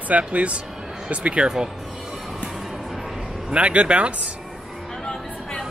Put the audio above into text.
That, please. Just be careful. Not good bounce? I don't know, I'm just afraid.